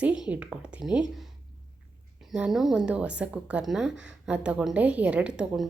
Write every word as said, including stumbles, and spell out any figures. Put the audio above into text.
ಇಟ್ಕೊಳ್ತೀನಿ. ನಾನು ಒಂದು ಹೊಸ ಕುಕ್ಕರ್ನ ತಗೊಂಡೆ, ಎರಡು ತೊಗೊಂಡು.